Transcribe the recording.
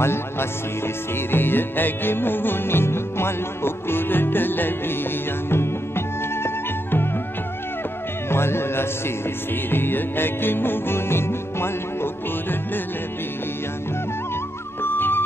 මල් අසිරි සිරිය ඇගේ මුහුණින් මල් පොකුරට ලැබී යන. මල් අසිරි සිරිය ඇගේ මුහුණින් මල් පොකුරට ලැබී යන.